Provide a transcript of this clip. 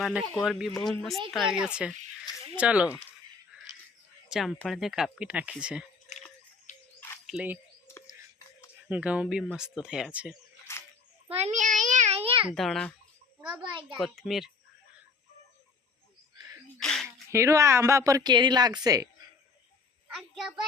અને કોર બી બહુ મસ્ત આવ્યો છે. ચલો, જામફળને કાપી નાખી છે એટલે ઘઉં બી મસ્ત થયા છે. મમ્મી, અહીંયા અહીંયા. ધાણા, કોથમીર. હીરો, આ આંબા પર કેરી લાગશે.